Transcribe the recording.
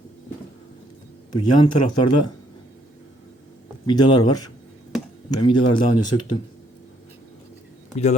Bu yan taraflarda vidalar var. Ben vidaları daha önce söktüm. Vidalar.